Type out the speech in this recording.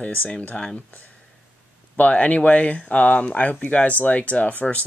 The same time. But anyway, I hope you guys liked first